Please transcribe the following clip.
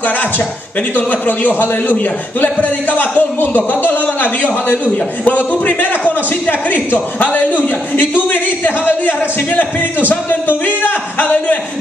Cucaracha. Bendito nuestro Dios, aleluya. Tú le predicabas a todo el mundo. ¿Cuántos alaban a Dios? Aleluya. Cuando tú primero conociste a Cristo, aleluya, y tú viniste, aleluya, a recibir el Espíritu Santo en tu vida, aleluya.